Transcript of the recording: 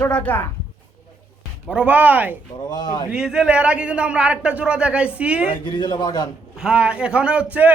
টাকা। বড় ভাই, বড় ভাই, গ্রিজেল এর আগে কিন্তু আমরা আরেকটা জোড়া দেখাইছি। ভাই, গিরিজেলা বাগান। হ্যাঁ, এখানে হচ্ছে।